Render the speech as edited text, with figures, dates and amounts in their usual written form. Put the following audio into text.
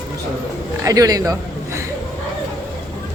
അടിപൊളിയുണ്ടോ?